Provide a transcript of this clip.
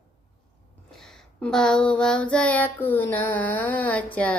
भाऊ भाऊजया कुणाच्या.